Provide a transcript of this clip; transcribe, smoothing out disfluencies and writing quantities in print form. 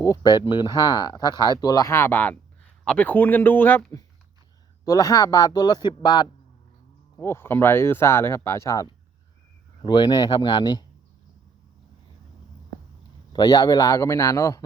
โอ้85,000ถ้าขายตัวละ5 บาท เอาไปคูณกันดูครับ ตัวละ5 บาท ตัวละ10 บาท โอ้กำไรอื้อซ่าเลยครับป๋าชาติ รวยแน่ครับงานนี้ ระยะเวลาก็ไม่นานเนาะ